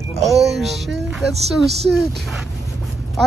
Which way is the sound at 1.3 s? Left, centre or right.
Centre.